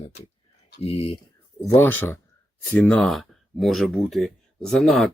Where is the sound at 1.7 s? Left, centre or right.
Centre.